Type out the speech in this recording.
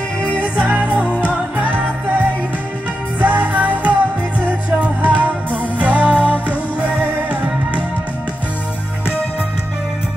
I don't want nothing，再爱我一次就好。Don't walk away。